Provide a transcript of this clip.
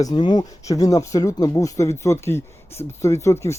Зніму, щоб він абсолютно був 100%, 100%